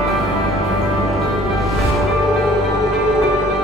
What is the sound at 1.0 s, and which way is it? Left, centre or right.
Music, centre.